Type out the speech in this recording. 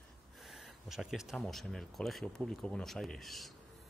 Pues aquí estamos en el Colegio Público Buenos Aires.